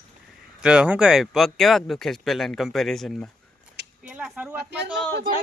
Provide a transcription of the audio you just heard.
તો શું કહેવાય, પગ કેવા દુખે છે પેલાની કમ્પેરિઝનમાં? પેલા શરૂઆતમાં તો.